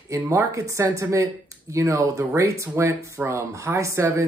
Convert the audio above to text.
In market sentiment, you know, the rates went from high 7s.